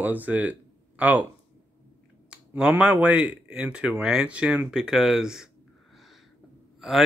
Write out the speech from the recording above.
Was it? Oh, on my way into ranching because I